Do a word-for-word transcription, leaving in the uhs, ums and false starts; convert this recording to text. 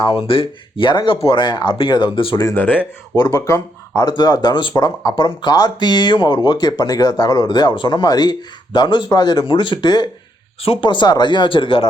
நான் வந்து இறங்க போகிறேன் அப்படிங்கிறத வந்து சொல்லியிருந்தார். ஒரு பக்கம் அடுத்ததாக தனுஷ் படம், அப்புறம் கார்த்தியையும் அவர் ஓகே பண்ணிக்கிறதா தகவல் வருது. அவர் சொன்ன மாதிரி தனுஷ் ப்ராஜெக்டை முடிச்சுட்டு சூப்பர் ஸ்டார் ரஜினி வச்சிருக்காரு.